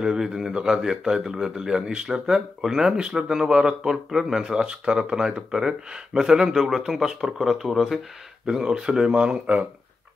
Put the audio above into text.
Telewideniýede, gazetde aýdylyp edilýän işler däl. Ol näme işlerden ybarat bolup biler? Men size açyk tarapyny aýdyp bereýin. Meselem, döwletiň Baş prokuraturasy biziň ol Süleýmanyň.